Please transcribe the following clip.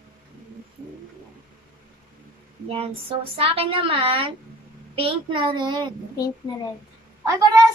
Yan. So, sa akin naman, pink na red. Pink na red. Ay, parehas.